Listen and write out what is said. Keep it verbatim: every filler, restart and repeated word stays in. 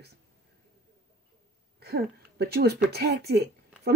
But you was protected from